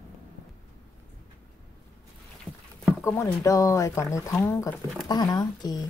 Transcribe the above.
Koj muab nws do kom nws thoob kom tag na ces.